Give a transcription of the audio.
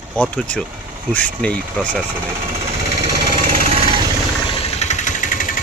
অথচ হুঁশ নেই প্রশাসনের।